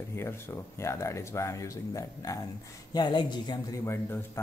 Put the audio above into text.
Here, so yeah, that is why I'm using that. And yeah, I like Gcam 3, but the